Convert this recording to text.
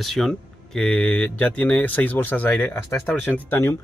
Versión que ya tiene 6 bolsas de aire, hasta esta versión Titanium.